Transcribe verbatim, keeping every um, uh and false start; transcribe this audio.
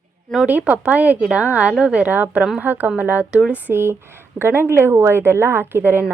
ನೋಡಿ, ಪಪ್ಪಾಯ ಗಿಡ, ಆಲೋವೆರಾ, ಬ್ರಹ್ಮಕಮಲ, ತುಳಸಿ, ಗಣಗ್ಲೆ ಹೂವು ಇದೆಲ್ಲ ಹಾಕಿದ್ದಾರೆ.